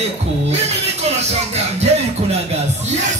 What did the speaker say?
Ariko Mimi niko na shangaa. Njyewe biri kunangaza. Yesu.